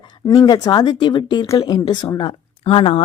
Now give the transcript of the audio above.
நீங்கள் சாதித்து விட்டீர்கள் என்று சொன்னார். ஆனால்